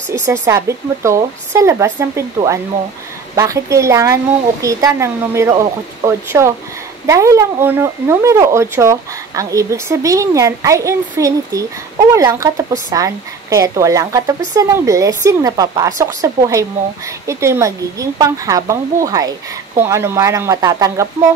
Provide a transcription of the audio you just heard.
Isasabit mo to sa labas ng pintuan mo. Bakit kailangan mong ukitan ng numero 8? Dahil ang numero 8, ang ibig sabihin niyan ay infinity o walang katapusan. Kaya't walang katapusan ng blessing na papasok sa buhay mo. Ito'y magiging panghabang buhay. Kung ano man ang matatanggap mo,